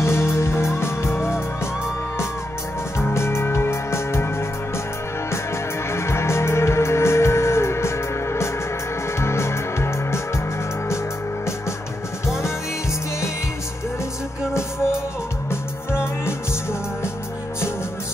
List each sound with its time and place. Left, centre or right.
0.0 s music: left
3.0 s music: left
15.5 s music: left